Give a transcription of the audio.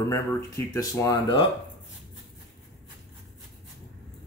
Remember to keep this lined up.